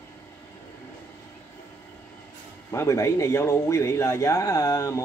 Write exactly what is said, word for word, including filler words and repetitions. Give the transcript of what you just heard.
Mã mười bảy này giao lưu quý vị là giá.